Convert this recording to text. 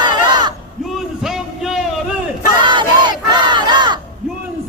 윤석열을 탄핵하라!